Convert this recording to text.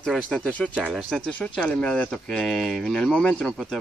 L'assistente sociale mi ha detto che nel momento non poteva.